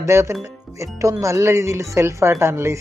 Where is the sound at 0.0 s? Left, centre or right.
Right.